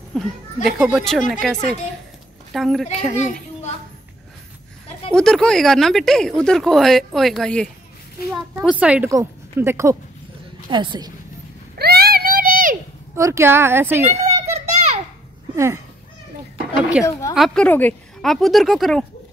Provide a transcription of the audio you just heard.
देखो बच्चों ने कैसे टांग रखा है ये। उधर को होएगा ना बेटे, उधर को होएगा ये, उस साइड को देखो ऐसे। और क्या ऐसे ही। अब क्या आप करोगे? आप उधर को करो।